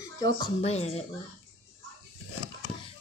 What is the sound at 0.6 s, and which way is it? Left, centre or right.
Speech, left.